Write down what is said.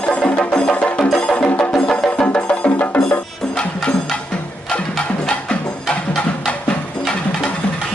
(no speech)